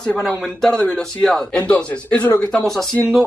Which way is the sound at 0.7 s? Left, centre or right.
Left.